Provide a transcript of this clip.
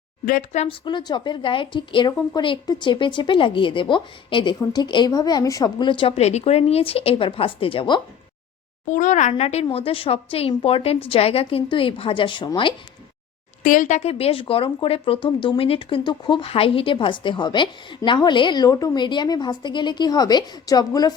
Bread ক্রাম্বসগুলো চপের গায়ে ঠিক এরকম করে একটু চেপে চেপে লাগিয়ে দেব। এই দেখুন, ঠিক এইভাবে আমি সবগুলো চপ রেডি করে নিয়েছি। এবার ভাজতে যাব। পুরো রান্নাটির মধ্যে সবচেয়ে ইম্পর্ট্যান্ট জায়গা কিন্তু এই ভাজার সময়। তেলটাকে বেশ গরম করে প্রথম 2 মিনিট কিন্তু খুব হাই হিটে ভাজতে হবে, না হলে লো টু মিডিয়ামে ভাজতে গেলে কি হবে, চপগুলো।